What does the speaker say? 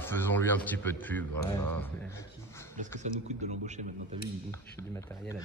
Faisons-lui un petit peu de pub, voilà. Ouais, parce que ça nous coûte de l'embaucher maintenant, t'as vu, il fait du matériel.